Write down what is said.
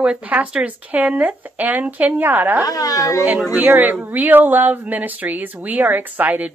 With Pastors Kenneth and Kenyatta. Hi. And we are at Real Love Ministries. We are excited.